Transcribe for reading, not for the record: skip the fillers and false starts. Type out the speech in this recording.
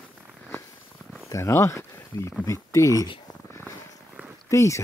Täna viib meid tee teise.